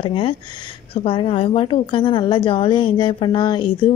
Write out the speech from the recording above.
பாருங்கள். ஸோ பாருங்கள், அவன் பாட்டு உட்காந்து நல்லா ஜாலியாக என்ஜாய் பண்ணான். இது.